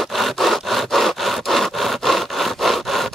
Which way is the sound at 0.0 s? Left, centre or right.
Centre.